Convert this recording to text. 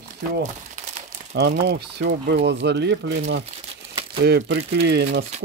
Все, оно все было залеплено, приклеено.